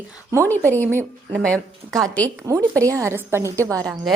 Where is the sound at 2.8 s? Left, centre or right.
Right.